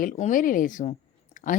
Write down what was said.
ઉમેરી લઈશું.